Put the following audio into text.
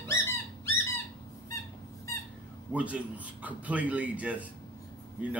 Which is completely just, you know.